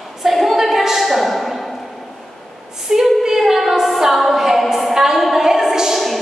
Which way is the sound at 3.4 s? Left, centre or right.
Centre.